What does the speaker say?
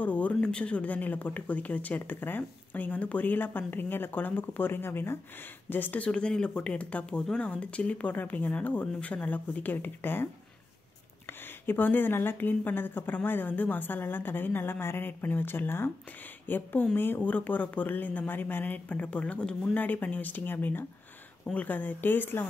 ஒரு நிமிஷம் சுடுதண்ணியில் போட்டு கொதிக்க வச்சு எடுத்துக்கிறேன். நீங்கள் வந்து பொரியலாக பண்ணுறீங்க இல்லை குழம்புக்கு போடுறீங்க அப்படின்னா ஜஸ்ட்டு சுடுதண்ணியில் போட்டு எடுத்தால் போதும். நான் வந்து சில்லி போடுறேன் அப்படிங்கிறனால ஒரு நிமிஷம் நல்லா கொதிக்க விட்டுக்கிட்டேன். இப்போ வந்து இதை நல்லா க்ளீன் பண்ணதுக்கப்புறமா இதை வந்து மசாலாலாம் தடவி நல்லா மேரினேட் பண்ணி வச்சிடலாம். எப்போவுமே ஊற போகிற பொருள் இந்த மாதிரி மேரினேட் பண்ணுற பொருள்லாம் கொஞ்சம் முன்னாடி பண்ணி வச்சிட்டிங்க அப்படின்னா உங்களுக்கு அந்த டேஸ்ட்லாம்.